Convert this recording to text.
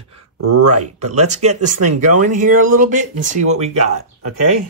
right. But let's get this thing going here a little bit and see what we got, okay?